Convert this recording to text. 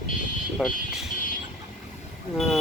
But.